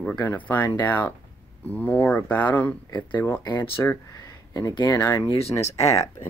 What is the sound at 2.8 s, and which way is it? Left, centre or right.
Speech, left.